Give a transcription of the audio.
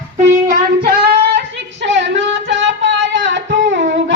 स्त्रियांच्या शिक्षणाचा पाया तू.